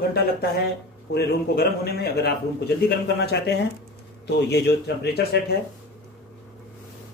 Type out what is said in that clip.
घंटा लगता है पूरे रूम को गर्म होने में। अगर आप रूम को जल्दी गर्म करना चाहते हैं तो ये जो टेम्परेचर सेट है।